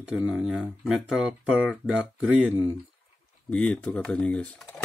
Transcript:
Itu namanya metal pearl dark green. Begitu katanya guys.